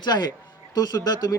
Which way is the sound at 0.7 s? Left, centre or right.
Left.